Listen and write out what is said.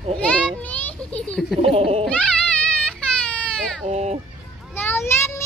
Let me. Oo. No! Oo. Now let me.